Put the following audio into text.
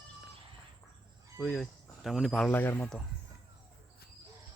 ওই ওই তেমনই ভালো লাগার মতো।